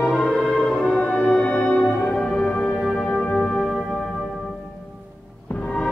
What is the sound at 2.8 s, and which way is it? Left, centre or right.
Music, centre.